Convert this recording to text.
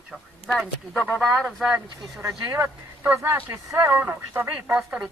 Zajednički dogovarati, zajednički surađivati, to znači sve ono što vi postavite.